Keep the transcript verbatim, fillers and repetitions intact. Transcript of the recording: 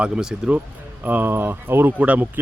ಆಗಮಿಸಿದರು. ಅವರು ಕೂಡ ಮುಖ್ಯ.